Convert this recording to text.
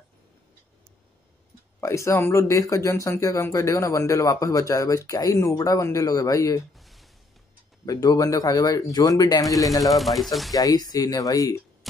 भाई साहब हम लोग देख कर जनसंख्या कम कर देगा ना, बंदे लोग वापस बचा है भाई। क्या ही नूबड़ा बंदे लोग है भाई ये। भाई दो बंदे खा गए भाई, जोन भी डैमेज लेने लगा भाई साहब, क्या ही सीन है भाई।